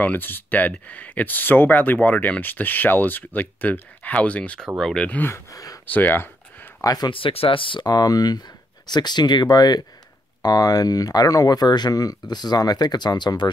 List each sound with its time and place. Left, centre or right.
0.0 s speech: left
4.6 s speech: centre
5.0 s speech: centre
5.3 s speech: left
5.9 s a sound: left
6.8 s speech: left
7.1 s speech: left
7.8 s speech: left